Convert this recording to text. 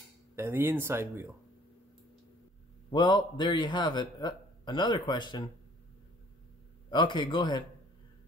than the inside wheel. Well, there you have it. Another question. Okay, go ahead.